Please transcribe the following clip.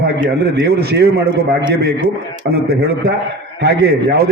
ಭಾಗ್ಯ ಅಂದ್ರೆ ದೇವರ ಸೇವೆ ಮಾಡೋಕೆ ಭಾಗ್ಯ ಬೇಕು ಅನ್ನುತ್ತ ಹೇಳುತ್ತಾ, ಹಾಗೆ ಯಾವುದೇ.